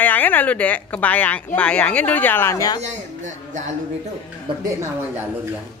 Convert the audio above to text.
Bayangin lalu, Dek, kebayang, bayangin dulu jalannya. Yang jalur itu bedik nawang jalur ya.